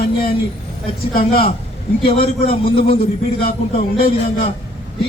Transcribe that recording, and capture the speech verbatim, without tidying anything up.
అన్యాయాన్ని ఖచ్చితంగా ఇంకెవరికి కూడా ముందు ముందు రిపీట్ కాకుండా ఉండే విధంగా.